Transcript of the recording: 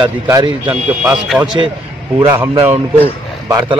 अधिकारी जन के पास पहुंचे, पूरा हमने उनको वार्तालाप।